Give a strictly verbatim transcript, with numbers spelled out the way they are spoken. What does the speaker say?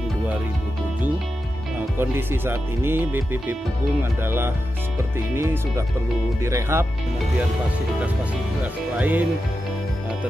dua ribu tujuh. Kondisi saat ini B P P Pugung adalah seperti ini, sudah perlu direhab. Kemudian fasilitas-fasilitas lain.